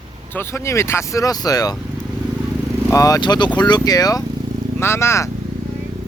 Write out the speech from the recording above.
저 손님이 다 쓸었어요. 저도 고를게요. Mama.